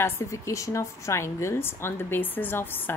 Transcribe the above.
Classification of triangles on the basis of size.